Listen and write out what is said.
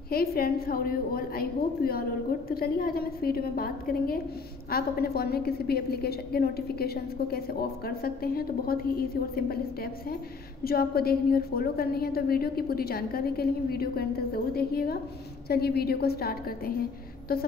Hey friends, how are you all? I hope you are all good. तो चलिए आज हम इस वीडियो में बात करेंगे आप अपने फ़ोन में किसी भी एप्लीकेशन के नोटिफिकेशंस को कैसे ऑफ कर सकते हैं। तो बहुत ही ईजी और सिंपल स्टेप्स हैं जो आपको देखनी और फॉलो करनी है। तो वीडियो की पूरी जानकारी के लिए वीडियो को एंड तक ज़रूर देखिएगा। चलिए वीडियो को स्टार्ट करते हैं। तो।